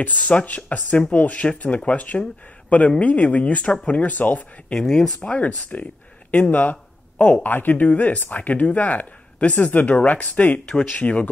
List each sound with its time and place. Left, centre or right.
0.0 s speech: left
4.7 s speech: centre
5.2 s speech: left
6.5 s a sound: left
7.4 s speech: left